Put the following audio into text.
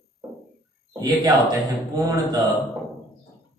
ये क्या होते हैं? पूर्णतः।